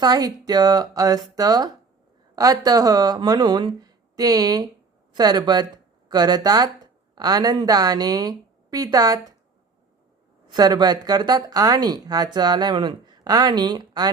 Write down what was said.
साहित्य असतं. अतः म्हणून ते सरबत करतात, आनंदाने पितात. सरबत करतात आणि हाच आलाय म्हणून आणि.